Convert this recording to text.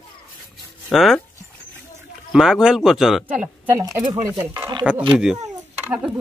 ଆଁ, ମାକୁ ହେଲ୍ପ କରୁଛ ନା? ଚାଲ ଚାଲ, ଏବେ ପୁଣି ଚାଲ। ହାତ ଧୋଇ ଦିଅ। ହାତ।